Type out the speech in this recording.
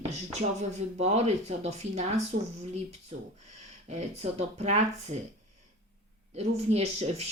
Życiowe wybory co do finansów w lipcu, co do pracy. Również w